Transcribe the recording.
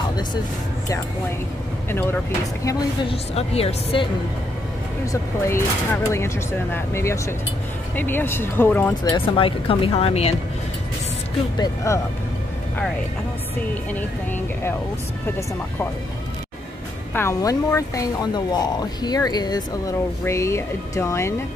This is definitely an older piece. I can't believe it's just up here sitting. Here's a plate. Not really interested in that. Maybe I should hold on to this. Somebody could come behind me and scoop it up. All right, I don't see anything else. Put this in my cart. Found one more thing on the wall. Here is a little Rae Dunn.